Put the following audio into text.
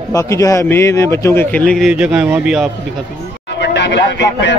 बाकी जो है मेन है बच्चों के खेलने के लिए जगह है, वहाँ भी आपको दिखाता हूँ।